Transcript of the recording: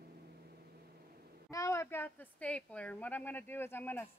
Now I've got the stapler, and what I'm going to do is I'm going to